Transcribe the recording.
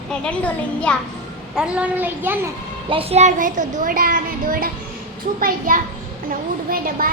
ને દંડો લઈને ગયા. દંડો લઈ ગયા ને એટલે શિયાળભાઈ તો દોડા અને દોડા છુપાઈ ગયા અને ઊંટભાઈને બહાર.